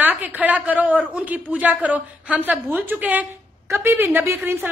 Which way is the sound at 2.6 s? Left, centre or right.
Right.